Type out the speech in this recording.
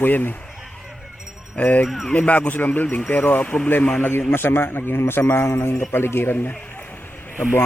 Yan eh. Eh, may bago silang building pero ang problema, naging masama ang naging kapaligiran niya. Sa